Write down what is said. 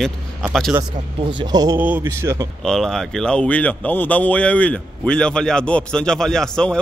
A partir das 14. Ô, bichão. Olha lá, aquele lá o William. Dá um oi aí, William. William avaliador, precisando de avaliação, é